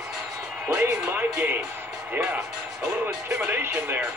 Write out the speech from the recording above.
Playing my game. Yeah, a little intimidation there.